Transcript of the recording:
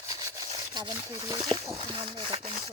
সাবান ফুরিয়ে যায় তখন আমরা এরকম।